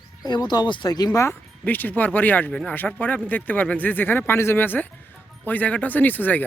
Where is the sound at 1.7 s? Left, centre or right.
Left.